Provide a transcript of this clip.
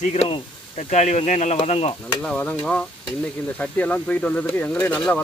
சீக்கிரம் தக்காளி வெங்காயம் நல்லா வதங்கும். நல்லா வதங்கும். இன்னைக்கு இந்த சட்டியெல்லாம் தூக்கிட்டு வந்ததுக்கு எங்களே நல்லா.